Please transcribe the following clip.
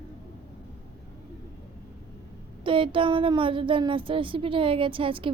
তো এই তো আমাদের মজাদার নাস্তা রেসিপিটা হয়ে গেছে আজকে।